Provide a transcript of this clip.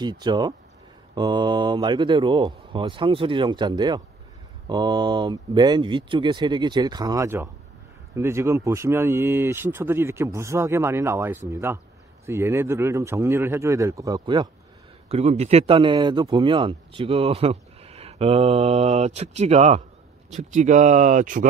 있죠. 말 그대로 상수리 정자인데요. 맨 위쪽에 세력이 제일 강하죠. 근데 지금 보시면 이 신초들이 이렇게 무수하게 많이 나와 있습니다. 그래서 얘네들을 좀 정리를 해줘야 될 것 같고요. 그리고 밑에 단에도 보면 지금 측지가 주간.